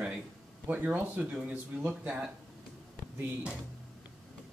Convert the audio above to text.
What you're also doing is we looked at the